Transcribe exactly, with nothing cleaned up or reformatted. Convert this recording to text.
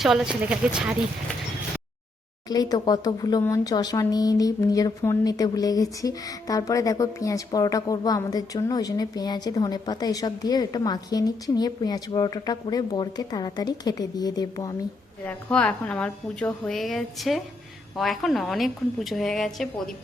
চলো ছেলেকে আগে ছাড়ি। দেখলেই তো কত ভুলো মন, চশমা নিয়ে নি, নিজের ফোন নিতে ভুলে গেছি। তারপরে দেখো পেঁয়াজ পরোটা করব আমাদের জন্য, ওই জন্য পেঁয়াজে ধনে পাতা এসব দিয়ে একটু মাখিয়ে নিচ্ছি, নিয়ে পেঁয়াজ পরোটাটা করে বরকে তাড়াতাড়ি খেতে দিয়ে দেবো আমি। দেখো এখন আমার পুজো হয়ে গেছে, ও এখন না অনেকক্ষণ পুজো হয়ে গেছে, প্রদীপ।